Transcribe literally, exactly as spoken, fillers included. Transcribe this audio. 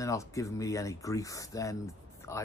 They're not giving me any grief, then I